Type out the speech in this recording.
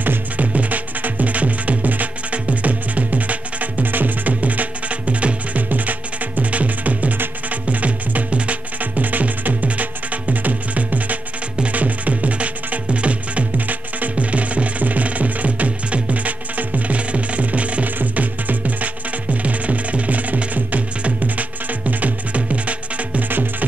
(no speech)